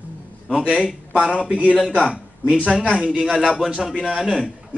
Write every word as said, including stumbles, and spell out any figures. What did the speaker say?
Okay? Para mapigilan ka. Minsan nga, hindi nga loved ones ang pinaano eh.